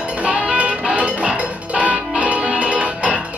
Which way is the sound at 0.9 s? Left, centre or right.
Right.